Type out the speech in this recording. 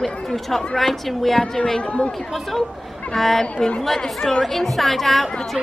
Through Talk for Writing, we are doing Monkey Puzzle. We've learnt the story inside out. The children.